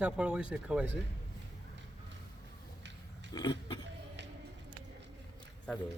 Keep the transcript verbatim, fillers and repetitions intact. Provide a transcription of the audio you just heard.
સીતાફળ હોય છે, ખવાય છે. સાદો.